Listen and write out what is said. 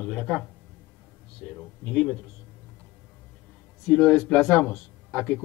Ver acá, 0 milímetros. Si lo desplazamos, ¿a qué